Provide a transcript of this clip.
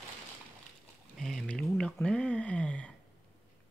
แม่ไม่รู้หรอกนะ